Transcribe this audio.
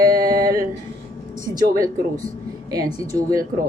Si Joel Cruz. Ayan, si Joel Cruz.